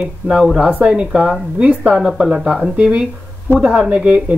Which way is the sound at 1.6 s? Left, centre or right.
Centre.